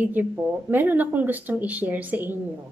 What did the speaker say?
Video po, meron akong gustong i-share sa inyo.